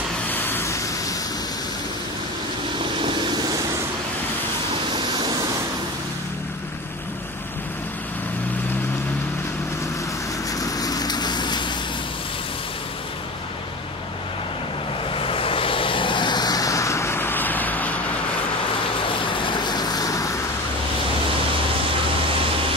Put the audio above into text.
(no speech)